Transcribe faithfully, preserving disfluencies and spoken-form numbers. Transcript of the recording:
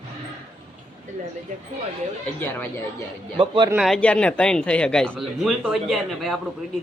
અગિયાર વાગ્યા, અગિયાર, અગિયાર. બપોરના અગિયાર ને ત્રણ થઈ છે ગાઈસ. મૂળ તો અગિયાર ને ભાઈ, આપણું.